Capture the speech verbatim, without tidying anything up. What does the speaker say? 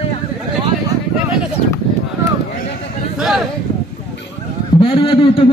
Baru.